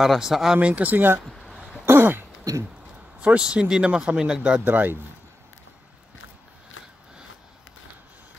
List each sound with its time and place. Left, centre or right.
0.0 s speech: centre
0.6 s speech: right
1.3 s a sound: centre
1.9 s throat clearing: right
2.5 s a sound: right
3.2 s speech: centre
4.6 s speech: right